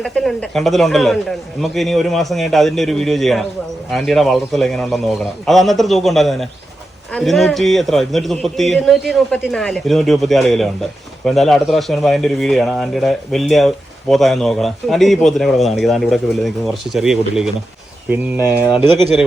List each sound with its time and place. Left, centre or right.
0.0 s a man's voice: centre
18.6 s speech: centre